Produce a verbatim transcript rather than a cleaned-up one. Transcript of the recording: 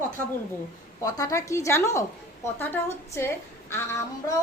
কথা বলবো। কথাটা কি জানো? কথাটা হচ্ছে আমরা।